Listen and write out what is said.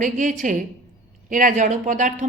গিয়েছে, এরা জড় পদার্থ।